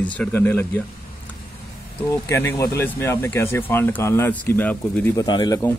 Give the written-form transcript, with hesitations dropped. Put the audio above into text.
Registered करने लग गया। तो कहने का मतलब इसमें आपने कैसे फॉल्ट निकालना है इसकी मैं आपको विधि बताने लगा हूँ।